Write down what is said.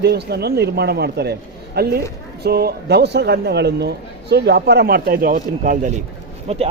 ದೇವಸ್ಥಾನವನ್ನು ನಿರ್ಮಾಣ ಮಾಡ್ತಾರೆ. ಅಲ್ಲಿ ದವಸ ಧಾನ್ಯಗಳನ್ನು ವ್ಯಾಪಾರ ಮಾಡ್ತಾಯಿದ್ರು ಅವತ್ತಿನ ಕಾಲದಲ್ಲಿ. ಮತ್ತು.